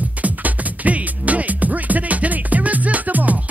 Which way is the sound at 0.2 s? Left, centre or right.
Right.